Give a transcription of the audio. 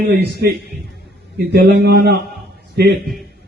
History in Telangana state.